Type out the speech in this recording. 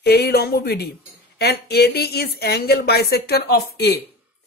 এই লম্ব BD and AD is angle bisector of A.